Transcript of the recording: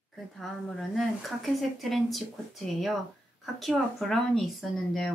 그 다음으로는 카키색 트렌치 코트예요. 카키와 브라운이 있었는데